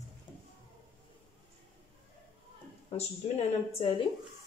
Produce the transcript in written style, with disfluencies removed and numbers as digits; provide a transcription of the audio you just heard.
غنشد من هنا من التالي.